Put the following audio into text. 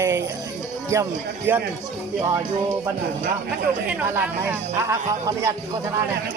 เยี่ยมเยือนพี่ออยู่บ้านดุงเนาะ บ้านดุงที่ ร้านไหนขออนุญาตโฆษณาเนี่ย